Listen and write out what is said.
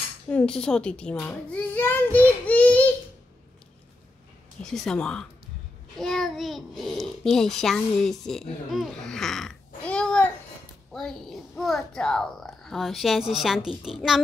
那你是臭弟弟吗？我是香弟弟。你是什么？香弟弟。你很香是不是？嗯。好。因为我洗过澡了。哦，现在是香弟弟。那。